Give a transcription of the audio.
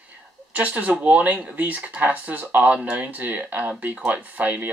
Just as a warning, these capacitors are known to be quite